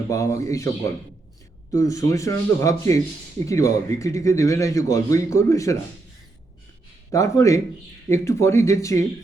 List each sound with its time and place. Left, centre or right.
0.1 s a man's voice: centre
1.7 s speech: centre
7.1 s speech: centre